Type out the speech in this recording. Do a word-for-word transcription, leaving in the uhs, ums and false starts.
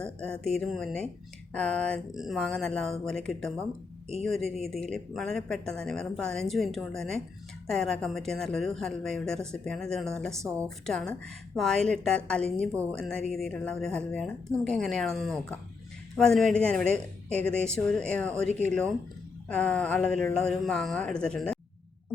തീരും മുന്നേ മാങ്ങ നല്ലതുപോലെ കിട്ടുമ്പം ഈ ഒരു രീതിയിൽ വളരെ പെട്ടെന്ന് തന്നെ വെറും പതിനഞ്ച് മിനിറ്റ് കൊണ്ട് തന്നെ തയ്യാറാക്കാൻ പറ്റിയ നല്ലൊരു ഹൽവയുടെ റെസിപ്പിയാണ്. ഇത് കണ്ടോ, നല്ല സോഫ്റ്റാണ്, വായിലിട്ടാൽ അലിഞ്ഞു പോകും എന്ന രീതിയിലുള്ള ഒരു ഹൽവയാണ്. നമുക്ക് എങ്ങനെയാണെന്ന് നോക്കാം. അപ്പോൾ അതിനുവേണ്ടി ഞാനിവിടെ ഏകദേശം ഒരു ഒരു കിലോ അളവിലുള്ള ഒരു മാങ്ങ എടുത്തിട്ടുണ്ട്.